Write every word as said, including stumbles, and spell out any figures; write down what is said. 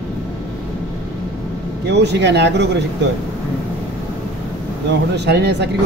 কেউ শেখায় না, আগ্রহ করে শিখতে হয়। যেমন হোটেল শাড়ি নিয়ে চাকরি।